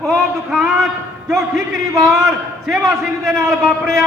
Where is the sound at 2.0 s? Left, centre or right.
Centre.